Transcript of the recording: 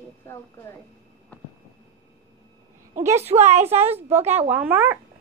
It's so good. And guess what? I saw this book at Walmart.